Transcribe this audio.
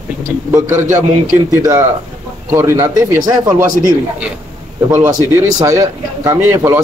Bekerja mungkin tidak koordinatif, ya saya evaluasi diri. Evaluasi diri kami evaluasi.